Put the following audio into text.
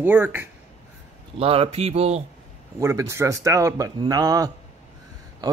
Work, a lot of people, would have been stressed out, but nah. I